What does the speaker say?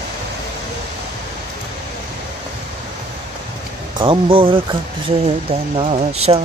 Kambur köprüden aşağı.